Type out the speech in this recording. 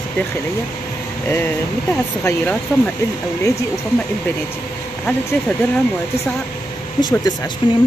الداخلية متاع الصغيرات، فما الاولادي وفما البناتي على 3 درهم و9، مش و9، شكون.